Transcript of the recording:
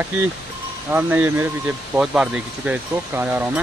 बाकी आपने ये मेरे पीछे बहुत बार देख ही चुके हैं इसको, कहाँ जा रहा हूँ मैं।